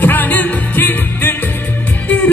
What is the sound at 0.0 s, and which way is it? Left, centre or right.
Music, left.